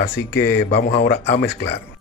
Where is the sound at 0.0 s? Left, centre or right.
Left.